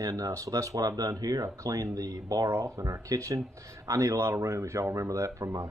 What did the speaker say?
And so that's what I've done here. I've cleaned the bar off in our kitchen. I need a lot of room, if y'all remember that from my